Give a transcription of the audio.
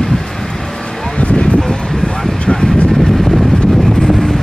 As long as we follow the black tracks.